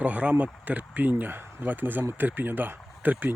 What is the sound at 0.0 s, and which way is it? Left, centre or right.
Speech, right.